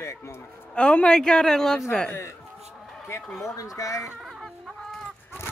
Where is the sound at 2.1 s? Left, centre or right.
Left.